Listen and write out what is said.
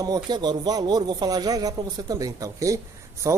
Mão aqui agora. O valor eu vou falar já já pra você também, tá ok? Só.